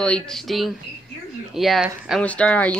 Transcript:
HD. Yeah, and we're starting our